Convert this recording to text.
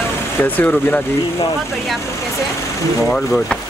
कैसे हो रुबीना जी? बहुत बढ़िया, आप लोग कैसे हैं? All good.